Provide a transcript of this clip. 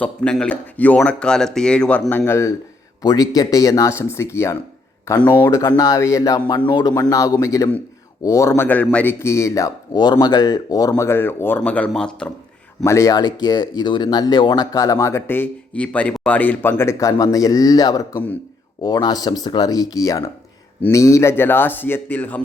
സ്വപ്നങ്ങൾ ഈ ഓണക്കാലത്ത് ഏഴ് വർണ്ണങ്ങൾ പൊഴിക്കട്ടെ എന്ന് ആശംസിക്കുകയാണ്. കണ്ണോട് കണ്ണാവയെല്ലാം മണ്ണോട് മണ്ണാകുമെങ്കിലും ഓർമ്മകൾ മരിക്കുകയില്ല. ഓർമ്മകൾ, ഓർമ്മകൾ, ഓർമ്മകൾ മാത്രം. മലയാളിക്ക് ഇതൊരു നല്ല ഓണക്കാലമാകട്ടെ. ഈ പരിപാടിയിൽ പങ്കെടുക്കാൻ വന്ന എല്ലാവർക്കും ഓണാശംസകൾ അറിയിക്കുകയാണ്. നീല ജലാശയത്തിൽ.